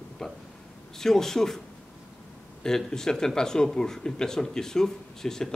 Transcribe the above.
Pas. Si on souffre d'une certaine façon pour une personne qui souffre, si c'est